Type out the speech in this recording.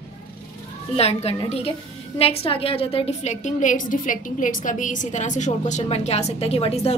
Learn करना, ठीक है। नेक्स्ट आगे आ जाता है deflecting plates. Deflecting plates का भी इसी तरह से शॉर्ट क्वेश्चन बन के आ सकता है कि what is the